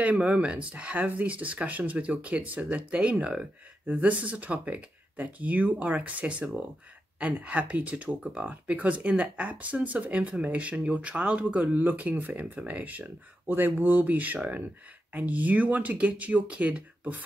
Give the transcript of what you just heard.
Moments to have these discussions with your kids so that they know this is a topic that you are accessible and happy to talk about. Because in the absence of information, your child will go looking for information, or they will be shown. And you want to get to your kid before.